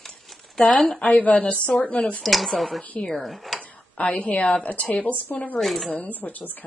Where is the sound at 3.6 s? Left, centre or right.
Left.